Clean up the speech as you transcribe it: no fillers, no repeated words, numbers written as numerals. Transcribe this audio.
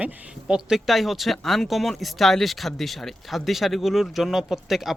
প্রত্যেকটাই হচ্ছে uncommon stylish খাদ্য শাড়ি। খাদ্য শাড়িগুলোর জন্য প্রত্যেক।